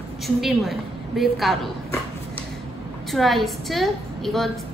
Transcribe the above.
준비물, 밀가루, 드라이이스트, 이건